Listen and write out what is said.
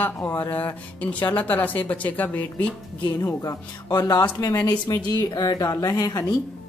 और इंशाअल्लाह ताला से बच्चे का वेट भी गेन होगा। और लास्ट में मैंने इसमें जी डालना है हनी।